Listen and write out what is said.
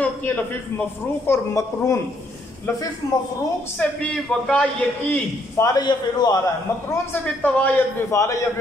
होती है, लफीफ मफरूक और मकरून। लफीफ मफरूक से भी वका यकी फ़ाल यफ़िलु आ रहा है, मकरून से भी तवायत भी फ़ाल।